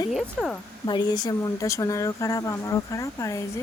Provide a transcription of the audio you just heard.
বাড়ি এসে মনটা সোনারও খারাপ, আমারও খারাপ। আর এই যে।